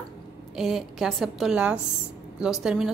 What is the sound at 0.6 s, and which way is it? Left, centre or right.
A woman's voice, centre.